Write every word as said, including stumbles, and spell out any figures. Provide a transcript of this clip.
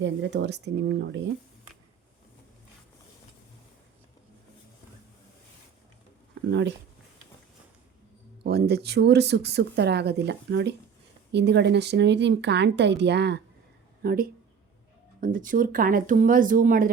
ಅಂದರೆ ತೋರಿಸ್ತೀನಿ ನಿಮಗೆ ನೋಡಿ. ನೋಡಿ, ಒಂದು ಚೂರು ಸುಕ್ ಸುಕ್ ಥರ ಆಗೋದಿಲ್ಲ ನೋಡಿ. ಹಿಂದ್ಗಡೆನಷ್ಟೇ ನೋಡಿ, ನಿಮ್ಗೆ ಕಾಣ್ತಾ ಇದೆಯಾ ನೋಡಿ, ಒಂದು ಚೂರು ಕಾಣ, ತುಂಬ ಝೂಮ್ ಮಾಡಿದ್ರೆ.